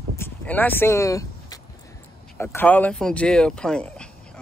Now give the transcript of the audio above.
And I seen a calling from jail prank.